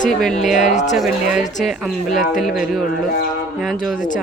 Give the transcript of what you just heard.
വെള്ളിയാഴ്ച വെള്ളിയാഴ്ച അമ്പലത്തിൽ വരുള്ളൂ. ഞാൻ ചോദിച്ചു.